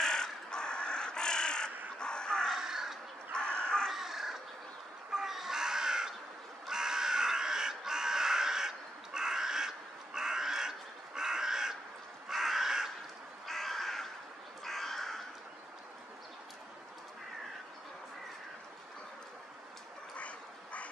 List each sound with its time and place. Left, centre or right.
0.0 s crow: centre
2.0 s a sound: left
2.6 s crow: centre
3.3 s crow: left
3.9 s crow: centre
5.1 s chicken: centre
6.7 s crow: centre
12.3 s crow: centre
13.5 s crow: centre
20.2 s duck: left